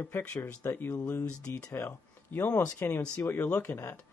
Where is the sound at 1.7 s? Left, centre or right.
Left.